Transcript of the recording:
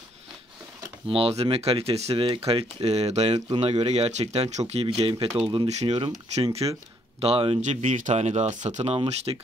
Malzeme kalitesi ve dayanıklılığına göre gerçekten çok iyi bir gamepad olduğunu düşünüyorum. Çünkü daha önce bir tane daha satın almıştık.